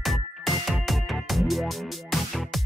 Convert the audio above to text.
(no speech)